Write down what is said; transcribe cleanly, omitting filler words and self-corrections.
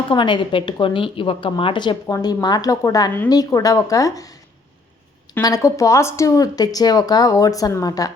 అనేది పెట్టుకొని ఈ ఒక్క మాట చెప్పుకోండి. ఈ మాటలో కూడా అన్నీ కూడా ఒక మనకు పాజిటివ్ తెచ్చే ఒక వర్డ్స్ అన్నమాట.